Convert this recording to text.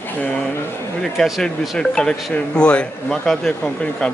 म्हणजे cassette बिसेट collection. म्हाका ते कोंकणी.